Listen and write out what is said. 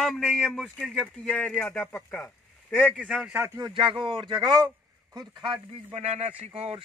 काम नहीं है मुश्किल जब किया है इरादा पक्का। तो ये किसान साथियों, जागो और जगाओ, खुद खाद बीज बनाना सीखो और।